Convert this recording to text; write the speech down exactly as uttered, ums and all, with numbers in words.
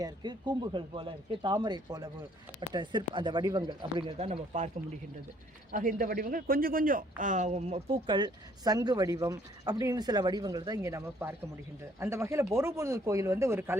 இருக்குது, கூம்புகள் போல இருக்குது, தாமரை போல பட்ட சிற்ப அந்த வடிவங்கள் அப்படிங்கிறத நம்ம பார்க்க முடிகின்றது. ஆக இந்த வடிவங்கள் கொஞ்சம் கொஞ்சம் பூக்கள், சங்கு வடிவம் அப்படின்னு சில வடிவங்கள் தான் இங்கே நம்ம பார்க்க முடிகின்றது. அந்த வகையில் போரோபுதூர் கோயில் வந்து ஒரு கலை.